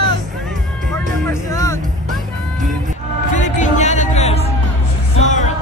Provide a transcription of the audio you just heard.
For your personal Filipiniana dress.